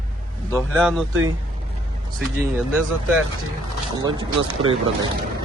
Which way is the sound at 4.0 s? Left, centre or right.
Centre.